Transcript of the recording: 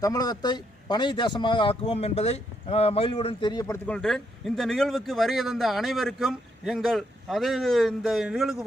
தமிழகத்தை பனை தேசமாக ஆக்குவோம் என்பதை மகிழ்வுடன் தெரியப்படுத்திக் கொள்கிறேன். இந்த நிகழ்வுக்கு வருகை தந்த அனைவருக்கும் எங்கள் அதே இந்த நிகழ்வுக்கு.